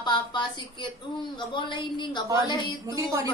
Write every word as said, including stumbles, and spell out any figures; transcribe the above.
Apa-apa sedikit, uh, nggak boleh ini, nggak boleh Kalau di- itu. Mungkin kalau di.